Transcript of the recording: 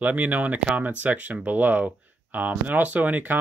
Let me know in the comment section below. And also any